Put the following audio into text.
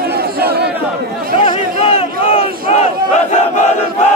Şehitler ölmez! Vətən bölünməz!